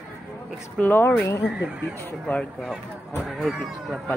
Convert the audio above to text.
Exploring the beach of Argao. Argao Beach Club.